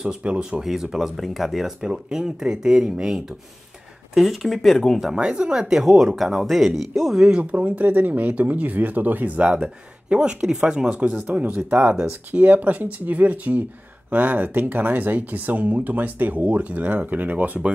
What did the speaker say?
Pelo sorriso, pelas brincadeiras, pelo entretenimento. Tem gente que me pergunta, mas não é terror o canal dele? Eu vejo por um entretenimento, eu me divirto, eu dou risada. Eu acho que ele faz umas coisas tão inusitadas que é pra gente se divertir, né? Tem canais aí que são muito mais terror, que, né, aquele negócio de banho.